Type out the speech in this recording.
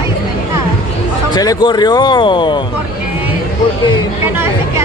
Se le corrió. ¿Por qué? Porque ¿Qué no decís que